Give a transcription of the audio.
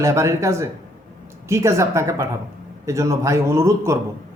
লেবারের কাজে, কি কাজে আপনাকে পাঠাবো? এজন্য ভাই অনুরোধ করব।